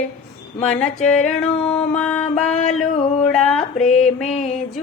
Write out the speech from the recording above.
મન ચરણોમાં બાલુડા પ્રેમે.